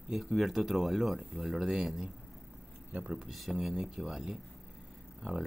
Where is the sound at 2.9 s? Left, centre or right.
Right.